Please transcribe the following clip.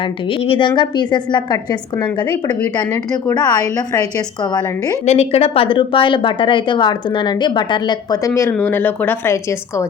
ఈ విధంగా పీసెస్ లా కట్ చేసుకున్నాం కదా. ఇప్పుడు వీటన్నిటిని కూడా ఆయిల్లో ఫ్రై చేసుకోవాలండి. నేను ఇక్కడ 10 రూపాయల బటర్ అయితే వాడుతున్నానండి. బటర్ లేకపోతే మీరు నూనెలో కూడా ఫ్రై చేసుకోవచ్చు.